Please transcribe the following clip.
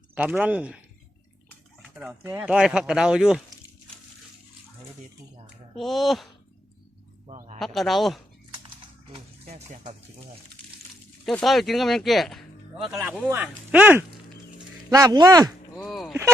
กำลัง กระเดาแซ่บ ต้อยผักกระเดาอยู่ ให้ดีทุกอย่างนะ โอ้ ผักกระเดา แซ่บแซ่บครับจริงเลย เจ้าต้อยกินกับหยังเจ๊ ว่ากระลาบงัว ฮะ ลาบงัว อืม